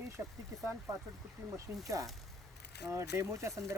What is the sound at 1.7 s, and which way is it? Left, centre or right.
Speech, right.